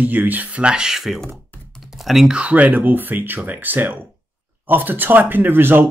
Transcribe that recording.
Use Flashfill, an incredible feature of Excel. After typing the result